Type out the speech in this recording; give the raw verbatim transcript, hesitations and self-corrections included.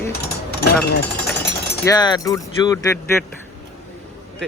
Yeah, dude, you did it. تے۔